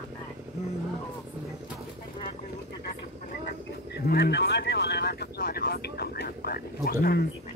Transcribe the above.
नमाजें वगैरह सब तुम्हारे बाप के कमरे में पढ़।